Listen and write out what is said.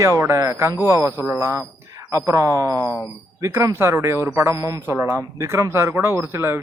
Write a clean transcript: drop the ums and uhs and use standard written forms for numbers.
சூர்யாவோட கங்குவாவை சொல்லலாம். அப்புறம் விக்ரம் சாருடைய ஒரு படமும் சொல்லலாம். விக்ரம் சார் கூட ஒரு சில